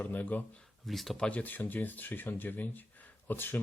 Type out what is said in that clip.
W listopadzie 1969 otrzymał.